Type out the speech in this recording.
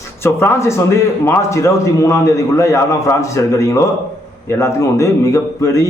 so franchise வந்து March 23ஆம் தேதிக்குள்ளே யாரெல்லாம் ஃப்ரான்சைஸ் எடுக்கிறீங்களோ எல்லாத்துக்கும் வந்து மிகப்பெரிய